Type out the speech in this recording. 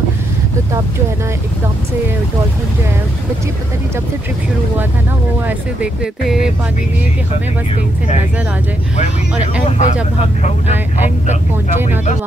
तो तब जो है ना एकदम से डॉल्फिन जो है, बच्चे पता नहीं जब से ट्रिप शुरू हुआ था ना वो ऐसे देख रहे थे पानी में कि हमें बस कहीं से नज़र आ जाए। और एंड पे जब हम एंड तक पहुँचे ना तो।